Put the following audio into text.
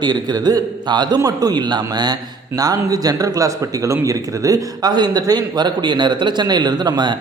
இருக்கிறது. அது மட்டும் இல்லாமல் 4 ஜென்ரல் கிளாஸ் பெட்டிகளும் இருக்கிறது. ஆக இந்த ட்ரெயின் வரக்கூடிய நேரத்தில் சென்னையிலிருந்து நம்ம